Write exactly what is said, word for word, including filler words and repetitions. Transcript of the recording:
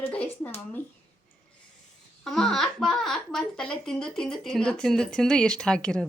Guys ನಮ್ಮ mummy, ಅಮ್ಮ ಹಾಕ್ ಬಾ, ಹಾಕ್ ಬಾ ಅಂತ ತಲೆ ತಿಂದು ತಿಂದು ತಿಂದು ತಿಂದು ತಿಂದು ತಿಂದು ಎಷ್ಟು ಹಾಕಿರೋದು.